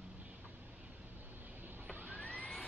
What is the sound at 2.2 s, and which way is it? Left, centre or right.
Music, left.